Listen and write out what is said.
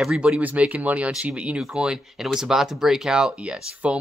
Everybody was making money on Shiba Inu coin and it was about to break out. Yes, FOMO.